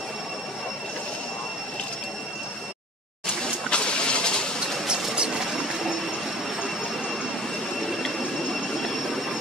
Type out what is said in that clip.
(no speech)